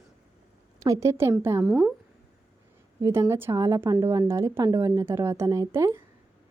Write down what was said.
అయితే తెంపాము. ఈ విధంగా చాలా పండు వండాలి. పండు వండిన తర్వాతనైతే.